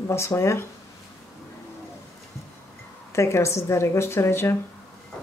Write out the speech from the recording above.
Basmaya. Tekrar sizlere göstereceğim.